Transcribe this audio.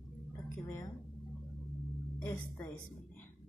Para que vean. Esta es, miren.